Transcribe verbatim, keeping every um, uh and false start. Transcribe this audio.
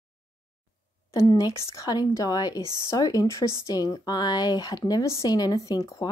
The next cutting die is so interesting. I had never seen anything quite